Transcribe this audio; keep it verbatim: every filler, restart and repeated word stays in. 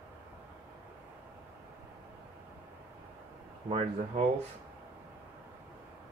Mark the holes.